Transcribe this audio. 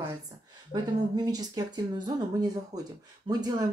Поэтому в мимически активную зону мы не заходим. Мы делаем